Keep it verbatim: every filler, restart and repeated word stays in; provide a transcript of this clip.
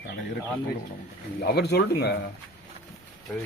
அவர் சொல்லட்டுங்க.